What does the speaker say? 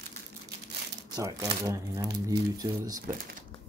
Sorry guys, I'm new to this, but.